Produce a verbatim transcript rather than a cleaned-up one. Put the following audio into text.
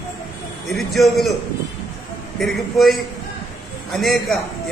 నిరుద్యోగులు పెరిగిపోయి అనేక.